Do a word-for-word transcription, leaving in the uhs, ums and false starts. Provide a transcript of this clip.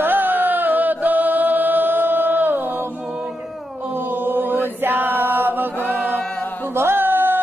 Додому, узяв.